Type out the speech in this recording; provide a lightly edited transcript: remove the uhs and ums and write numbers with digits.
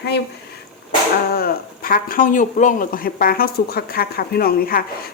ให้ ผักเฮายุบลงแล้วก็ให้ปลาเฮาสุกคักๆค่ะพี่น้องนี่ค่ะ